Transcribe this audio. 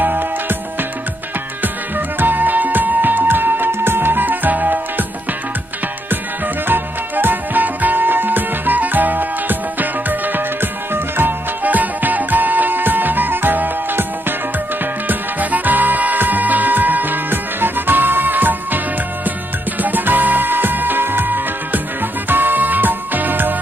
(no speech)